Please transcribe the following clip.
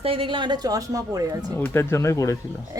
তাই দেখলাম একটা চশমা পড়ে আছে। ওইটার জন্যই পড়েছিল।